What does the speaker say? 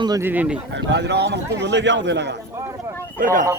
दोन तीन. अरे बाजीराव, आम्हाला तुझं लय द्यावं लागा बरं का.